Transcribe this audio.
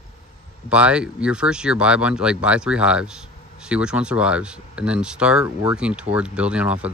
Buy your first year, buy a bunch, like buy 3 hives, see which one survives, and then start working towards building off of